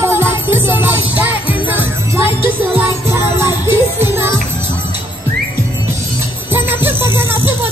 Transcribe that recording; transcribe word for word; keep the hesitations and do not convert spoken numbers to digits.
Like this or like that, and I like this or like that, I like this and I. Can I put my, can I put my.